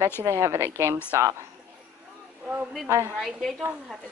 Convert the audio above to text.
Bet you they have it at GameStop. Well, maybe right. They don't have it.